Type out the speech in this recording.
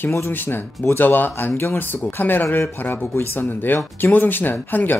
김호중 씨는 모자와 안경을 쓰고 카메라를 바라보고 있었는데요. 김호중 씨는 한결